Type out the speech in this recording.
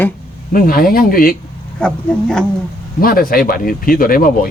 15ยังอยู่อีก ครับยัง มาแต่ไสบัดนี้ผีตัวใดมาบอก